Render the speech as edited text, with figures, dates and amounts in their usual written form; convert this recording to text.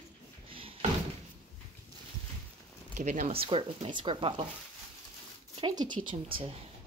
Giving him a squirt with my squirt bottle. Trying to teach him to